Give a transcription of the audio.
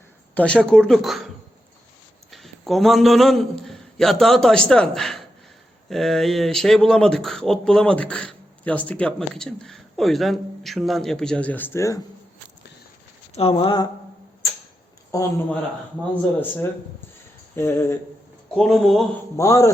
Taşa kurduk. Komandonun yatağı taştan. Şey bulamadık, ot bulamadık yastık yapmak için. O yüzden şundan yapacağız yastığı. Ama 10 numara manzarası, konumu, mağarası.